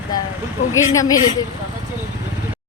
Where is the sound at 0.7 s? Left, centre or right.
Centre.